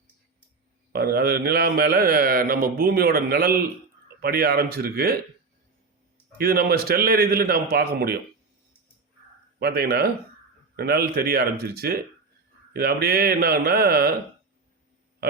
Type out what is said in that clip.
பாருங்க, அது நிலா மேலே நம்ம பூமியோட நிழல் படிய ஆரம்பிச்சிருக்கு. இது நம்ம ஸ்டெல்லர் இதில் நாம் பார்க்க முடியும். பார்த்தீங்கன்னா நிழல் தெரிய ஆரம்பிச்சிருச்சு. இது அப்படியே என்ன ஆகுன்னா.